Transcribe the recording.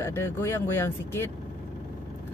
Ada goyang-goyang sikit.